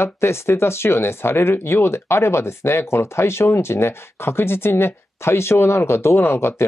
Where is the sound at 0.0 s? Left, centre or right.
Left.